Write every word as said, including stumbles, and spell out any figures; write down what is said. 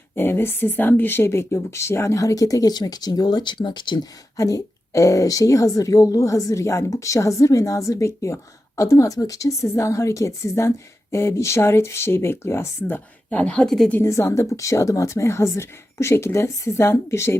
E, ve sizden bir şey bekliyor bu kişi. Yani harekete geçmek için, yola çıkmak için hani e, şeyi hazır, yolluğu hazır. Yani bu kişi hazır ve nazır bekliyor. Adım atmak için sizden hareket, sizden e, bir işaret fişeği bekliyor aslında. Yani hadi dediğiniz anda bu kişi adım atmaya hazır. Bu şekilde sizden bir şey